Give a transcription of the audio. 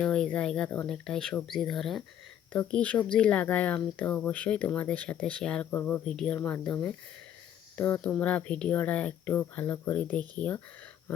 ওই জায়গাত অনেকটাই সবজি ধরে। তো কি সবজি লাগায় আমি তো অবশ্যই তোমাদের সাথে শেয়ার করব ভিডিওর মাধ্যমে। তো তোমরা ভিডিওটা একটু ভালো করে দেখিও।